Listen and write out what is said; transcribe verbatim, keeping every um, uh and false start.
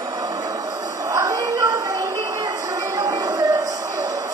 America और Canada के जमीनों में।